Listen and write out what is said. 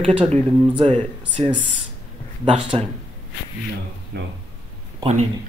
Communicated with mzee since that time? No. Kwa nini?